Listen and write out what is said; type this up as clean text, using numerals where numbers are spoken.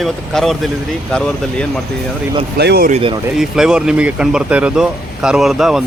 ಇವತ್ತು ಕಾರವಾರದಲ್ಲಿದ್ದೀನಿ. ಕಾರವಾರದಲ್ಲಿ ಏನು ಮಾಡ್ತಿದ್ದೀನಿ ಅಂದರೆ, ಇಲ್ಲೊಂದು ಫ್ಲೈಓವರ್ ಇದೆ ನೋಡಿ. ಈ ಫ್ಲೈಓವರ್ ನಿಮಗೆ ಕಂಡು ಬರ್ತಾ ಇರೋದು ಕಾರವಾರದ ಒಂದು.